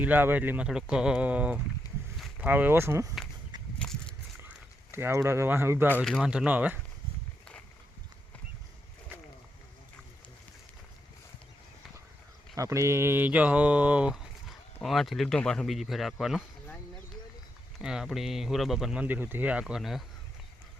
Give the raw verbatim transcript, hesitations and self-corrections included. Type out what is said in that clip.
ઢીલા આવે એટલે એમાં થોડુંક ફાવે ઓછું, તે આવડે તો વાહ ઊભા આવે એટલે વાંધો ન આવે. આપણી જો વાંથી લીધું પાછું બીજી ફેરે હાંકવાનું. આપણી હુરા બાપાનું મંદિર સુધી હે હાંકવાનું.